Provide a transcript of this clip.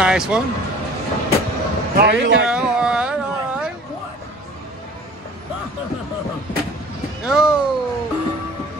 Nice one. There you go. All right, all right. Yo.